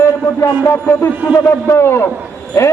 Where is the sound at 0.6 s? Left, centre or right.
Left.